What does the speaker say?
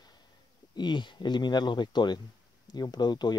Y eliminar los vectores. Y un producto ya.